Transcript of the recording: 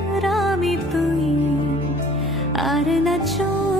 আমি তুই আর না।